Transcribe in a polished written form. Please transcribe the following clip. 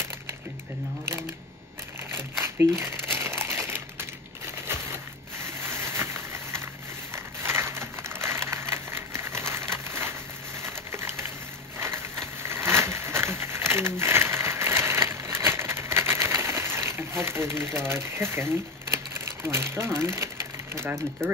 Empanada, some beef. And hopefully these are chicken for my son. I got him 3.